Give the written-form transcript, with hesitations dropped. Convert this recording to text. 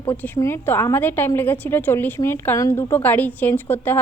25 minute. তো আমাদের time লেগেছিলো 40 মিনিট, কারণ দুটো গাড়ি চেঞ্জ করতে হয়।